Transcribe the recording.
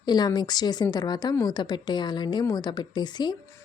ఇలా మిక్స్ చేసిన తర్వాత మూత పెట్టేయాలండి. మూత పెట్టేసి.